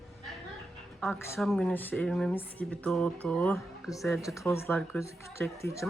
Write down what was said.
Akşam güneşi evime mis gibi doğdu. Güzelce tozlar gözükecek diyeceğim.